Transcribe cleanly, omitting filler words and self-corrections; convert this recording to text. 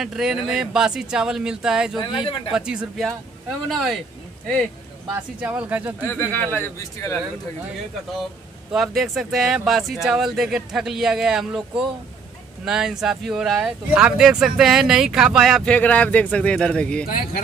Train में बासी चावल मिलता है जो कि 25 रुपया। ए मुन्ना भाई, ए बासी चावल खा जो। तो आप देख सकते हैं बासी चावल दे के ठग लिया गया है हम लोग को, ना इंसाफी हो रहा है। तो आप देख सकते हैं नहीं खा पाया, फेंक रहा है। आप देख सकते हैं इधर देखिए।